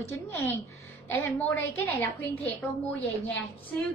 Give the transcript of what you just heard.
19.000. Để mình mua đi, cái này là khuyên thiệt luôn, mua về nhà siêu.